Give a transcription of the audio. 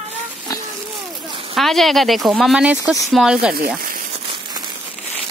आ जाएगा। देखो मम्मा ने इसको स्मॉल कर दिया।